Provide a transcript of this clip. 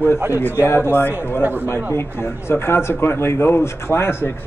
With, or your dad liked, or whatever it might be. So consequently, those classics.